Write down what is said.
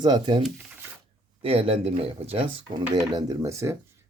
Zaten değerlendirme yapacağız. Konu değerlendirmesi.